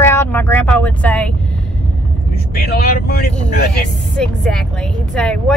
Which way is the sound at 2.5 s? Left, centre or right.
Left.